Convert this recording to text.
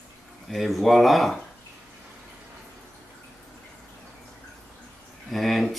Et voila. And